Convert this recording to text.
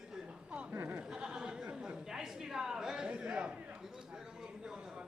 Jai Sriram.